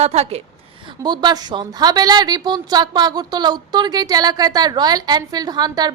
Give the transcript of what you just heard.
থাকে। বুধবার সন্ধ্যাবেলায় রিপন চাকমা আগরতলা উত্তর গেট এলাকায় তার রয়্যাল এনফিল্ড হান্টার।